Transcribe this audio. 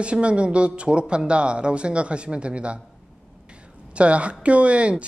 80명 정도 졸업한다라고 생각하시면 됩니다. 자, 학교의